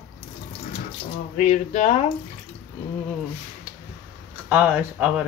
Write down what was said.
ღირდა. ეს ყავა.